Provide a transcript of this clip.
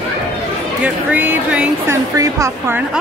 You get free drinks and free popcorn.